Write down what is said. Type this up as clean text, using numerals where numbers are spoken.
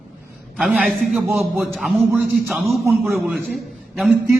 আমি আইসিকে আমিও বলেছি, চাঁদুও ফোন করে বলেছে যে আপনি।